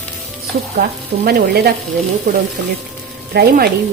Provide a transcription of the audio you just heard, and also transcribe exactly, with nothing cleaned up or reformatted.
ಸುಕ್ಕ ತುಂಬಾ ಒಳ್ಳೆಯದಾಗ್ತದೆ. ನೀವು ಕೂಡ ಒಂದ್ಸಲ ಟ್ರೈ ಮಾಡಿ.